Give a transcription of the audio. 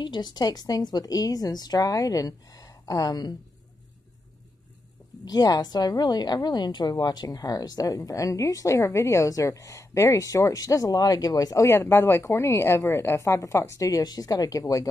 Just takes things with ease and stride, and yeah, so I really enjoy watching hers. And usually her videos are very short. She does a lot of giveaways. Oh yeah, by the way, Courtney over at FiberFox Studios, she's got a giveaway